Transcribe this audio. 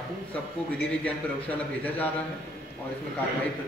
सबको विधि विज्ञान प्रयोगशाला भेजा जा रहा है और इसमें कार्रवाई।